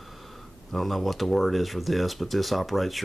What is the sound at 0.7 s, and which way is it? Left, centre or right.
Speech, centre.